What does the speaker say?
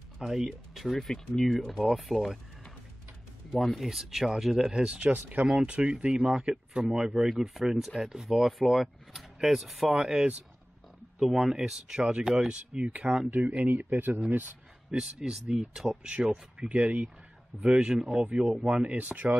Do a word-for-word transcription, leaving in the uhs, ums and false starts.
A terrific new VIFLY one S charger that has just come onto the market from my very good friends at VIFLY. As far as the one S charger goes, you can't do any better than this. This is the top shelf Bugatti version of your one S charger.